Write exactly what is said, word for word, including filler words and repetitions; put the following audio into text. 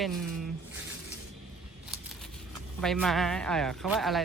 เป็น ใบไม้เออเขาว่าอะไร